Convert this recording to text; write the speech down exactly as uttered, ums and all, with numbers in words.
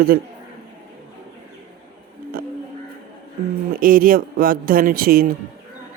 കൂടുതൽ ഏരിയ വാഗ്ദാനം ചെയ്യുന്നു.